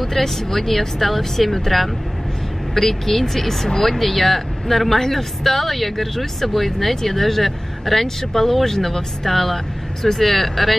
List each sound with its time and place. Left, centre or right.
0.0 s speech: centre